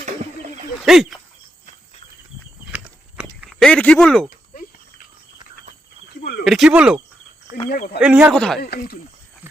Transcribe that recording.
এই এই, এটা কি বললো? এটা কি বললো? এই নিহার কোথায়?